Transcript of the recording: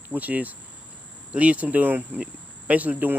Which is leads to them basically doing.